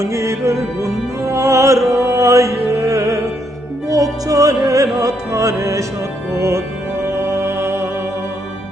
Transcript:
정의를 문 나라에 목전에 나타내셨도다.